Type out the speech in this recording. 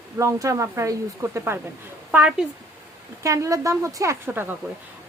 Long term আপনারা use করতে পারবেন। পার পিস ক্যান্ডেলের দাম হচ্ছে 100 টাকা করে।